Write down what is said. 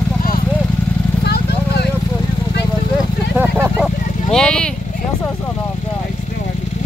Faltam dois. E aí? Sensacional, cara.